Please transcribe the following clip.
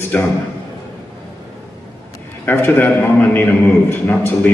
Done. After that, Mama and Nina moved, not to.